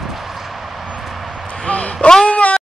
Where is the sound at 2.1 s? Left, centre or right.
Centre.